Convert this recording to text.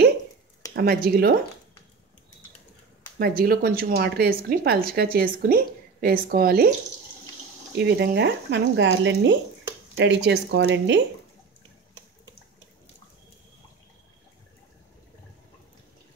ఆ మజ్జిగలో కొంచెం వాటర్ వేసుకుని పలుచగా చేసుకుని వేసుకోవాలి. ఈ విధంగా మనం గారెలన్నీ రెడీ చేసుకోవాలండి.